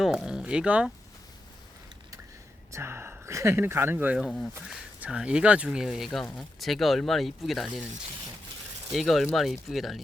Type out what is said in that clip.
얘가 자, 그냥 얘는 가는 거예요. 자, 얘가 중요해요. 얘가 제가 얼마나 이쁘게 달리는지. 얘가 얼마나 이쁘게 달리는지.